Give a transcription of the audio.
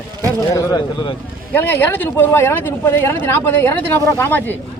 கேளுங்க. 230 ரூபா, 230, 240, 240 ரூபா காமாட்சி.